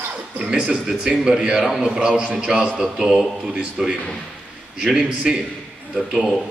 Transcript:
In mesec december je ravno pravšnji čas, da to tudi storimo. Želim si, da to